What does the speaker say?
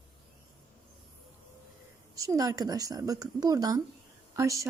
Şimdi arkadaşlar bakın buradan aşağı.